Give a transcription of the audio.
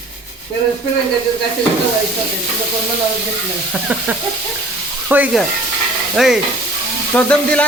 प्रियंकाच्या काय सगळं तवारीच करते, तुझं कोण मनावर घेतलं. होय ग, होय, तो दम दिला.